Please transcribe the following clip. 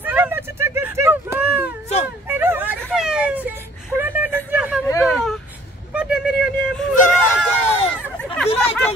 Nakitegedde. So Era kulonda ndujja mpadde 1 million. Zireete.